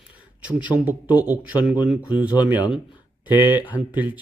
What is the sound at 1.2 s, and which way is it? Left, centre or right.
Speech, centre.